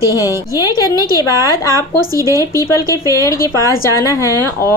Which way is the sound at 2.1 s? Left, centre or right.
Centre.